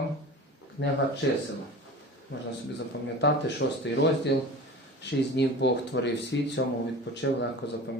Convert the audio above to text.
Книга чисел. Можна собі запам'ятати, шостий розділ. 6 днів Бог творив світ, сьомого відпочив, легко запам'ятати.